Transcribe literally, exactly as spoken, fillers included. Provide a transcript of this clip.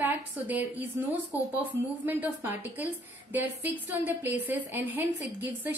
Packed, so there is no scope of movement of particles. They are fixed on the places and hence it gives the